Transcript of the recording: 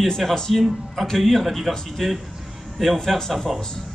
Ses racines, accueillir la diversité et en faire sa force.